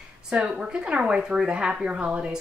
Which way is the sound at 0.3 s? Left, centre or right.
Centre.